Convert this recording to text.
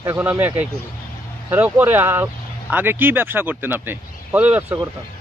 এখন আমি একাই করি, এরাও করে। আগে কি ব্যবসা করতেন আপনি? ফলের ব্যবসা করতাম।